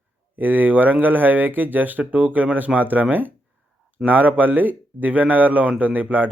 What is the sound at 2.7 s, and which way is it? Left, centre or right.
Speech, right.